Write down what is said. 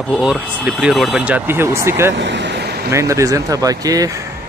और slippery road बन जाती है, उसी का मेन रीज़न था। बाकी।